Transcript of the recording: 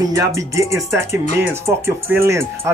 I be getting stacking mans, fuck your feelings. I